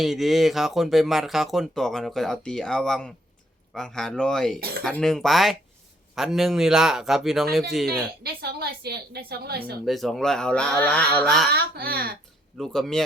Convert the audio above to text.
เด้ค่าคนไปมัดค่าคนตอกกันก็เอาตีเอาวัง500 1,000ไป1,000นี่ละครับพี่น้อง FC นะ ได้200เสียได้200 ได้200เอาละเอาละเอาละ ลูกกับเมีย